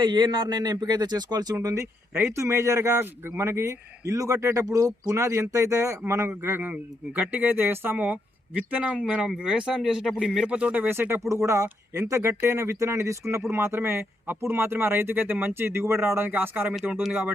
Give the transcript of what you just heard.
ఏ నారునైనా ఎంపిక అయితే చేసుకోవాల్సి ఉంటుంది. రైతు మేజర్గా మనకి ఇల్లు కట్టేటప్పుడు పునాది ఎంతైతే మనం గట్టిగా అయితే వేస్తామో, విత్తనం మనం వ్యవసాయం చేసేటప్పుడు ఈ మిరప తోట వేసేటప్పుడు కూడా ఎంత గట్టైన విత్తనాన్ని తీసుకున్నప్పుడు మాత్రమే, అప్పుడు మాత్రమే ఆ రైతుకైతే మంచి దిగుబడి రావడానికి ఆస్కారం అయితే ఉంటుంది. కాబట్టి.